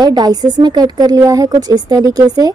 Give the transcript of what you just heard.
Dices में cut कर लिया है कुछ इस तरीके से।